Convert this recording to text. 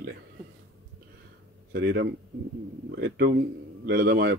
ശരീരം ഏറ്റവും ലളിതമായ.